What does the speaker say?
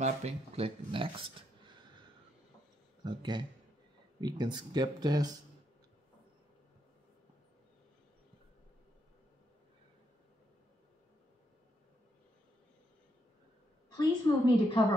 Mapping, click next. Okay, we can skip this. Please move me to cover.